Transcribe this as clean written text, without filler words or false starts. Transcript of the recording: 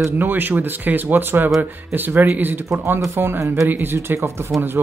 There's no issue with this case whatsoever. It's very easy to put on the phone and very easy to take off the phone as well.